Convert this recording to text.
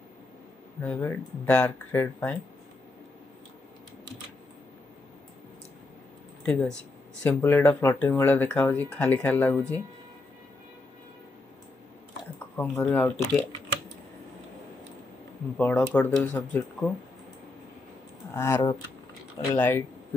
ଏବେ dark red ପାଇଁ। ଠିକ୍ ଅଛି, ସିମ୍ପଲ୍ ଏଇଟା ଫ୍ଲଟିଂ ଭଳିଆ ଦେଖାଯାଉଛି, ଖାଲି ଖାଲି ଲାଗୁଛି। ଆକୁ କ'ଣ କରିବି, ଆଉ ଟିକେ ବଡ଼ କରିଦେବି ସବଜେକ୍ଟକୁ, ଆର ଲାଇଟ୍।